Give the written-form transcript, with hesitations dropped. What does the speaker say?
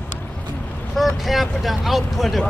Per capita output of